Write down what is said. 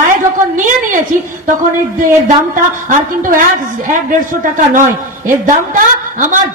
যখন নিয়ে নিয়েছি তখন এর দামটা আর কিন্তু 100-150 টাকা নয়, এর দামটা আমার।